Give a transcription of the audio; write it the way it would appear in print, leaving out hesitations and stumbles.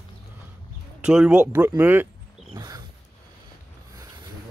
Tell you what, Brett, mate.